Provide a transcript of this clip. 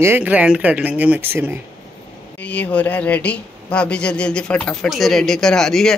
ये ग्राइंड कर लेंगे मिक्सी में। ये हो रहा है रेडी, भाभी जल्दी जल्दी फटाफट से रेडी करा रही है।